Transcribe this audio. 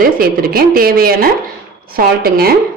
சேர்த்துருக்கேன். தேவையான சால்ட்டுங்க.